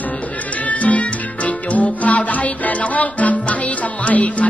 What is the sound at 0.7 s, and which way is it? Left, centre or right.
Music, left.